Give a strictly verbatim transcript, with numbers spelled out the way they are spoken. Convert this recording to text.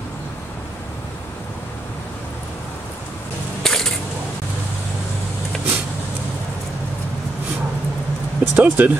It's toasted.